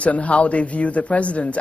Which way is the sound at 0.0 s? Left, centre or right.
Left.